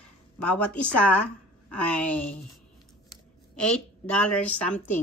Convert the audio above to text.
Bawat isa ay $8 something.